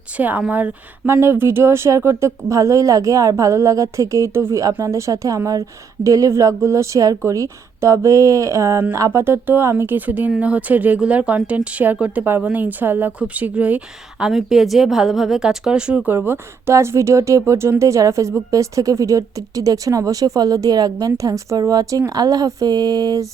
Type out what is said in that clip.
আমার মানে video share করতে ভালোই লাগে, আর ভালো লাগার থেকেই তো আপনাদের সাথে আমার ডেলি ভ্লগগুলো শেয়ার করি। তবে আপাতত আমি কিছুদিন হচ্ছে regular content share করতে পারবো না, ইনশাআল্লাহ খুব শীঘ্রই আমি পেজে ভালোভাবে কাজ করা শুরু করব। তো আজ ভিডিওটি এ পর্যন্তই। যারা ফেসবুক পেজ থেকে ভিডিওটি দেখছেন অবশ্যই ফলো দিয়ে রাখবেন। Thanks for watching. আল্লাহ হাফেজ।